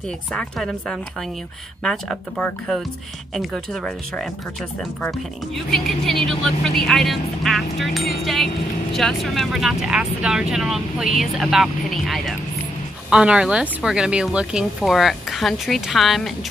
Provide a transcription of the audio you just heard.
The exact items that I'm telling you, match up the barcodes, and go to the register and purchase them for a penny. You can continue to look for the items after Tuesday. Just remember not to ask the Dollar General employees about penny items. On our list, we're going to be looking for Country Time.